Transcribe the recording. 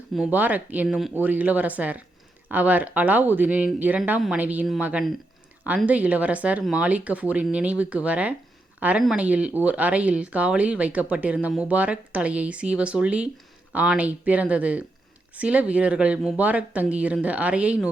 Mubarak என்னும் ஒரு இளவரசர். அவர் அலாவுதீனின் இரண்டாம் மனைவியின் மகன். அந்த இளவரசர் மாலிக் கஃபூரின் நினைவுக்கு வர அரண்மனையில் ஓர் அறையில் காவலில் வைக்கப்பட்டிருந்த முபாரக் தலையை சீவ சொல்லி ஆணை பிறந்தது. சில வீரர்கள் முபாரக் தங்கியிருந்த அறையை.